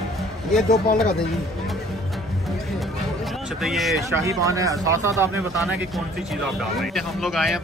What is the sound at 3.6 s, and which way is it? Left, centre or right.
Speech, centre.